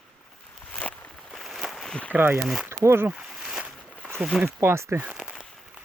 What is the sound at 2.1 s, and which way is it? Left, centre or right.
Speech, right.